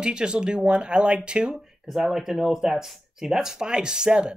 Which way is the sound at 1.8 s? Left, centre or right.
Centre.